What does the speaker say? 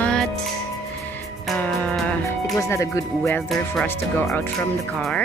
It was not a good weather for us to go out from the car.